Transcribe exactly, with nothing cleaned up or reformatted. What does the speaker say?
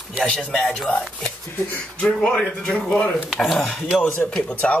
Yeah, it's just mad dry. Drink water. You have to drink water. Uh, yo, is there paper towel?